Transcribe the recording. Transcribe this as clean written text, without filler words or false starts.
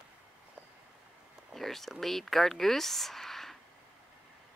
There's the lead guard goose.